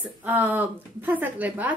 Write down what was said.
ფასდაკლება.